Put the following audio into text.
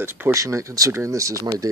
It's pushing it considering this is my day.